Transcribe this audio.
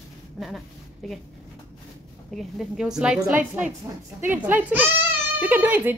Ana, ana. Sige. Sige, go slide, slide, slide. Sige, slide, sige. You can do it.